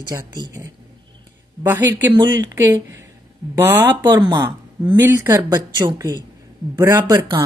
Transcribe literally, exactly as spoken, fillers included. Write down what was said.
जाती है। बाहर के मुल्क के बाप और माँ मिलकर बच्चों के बराबर काम।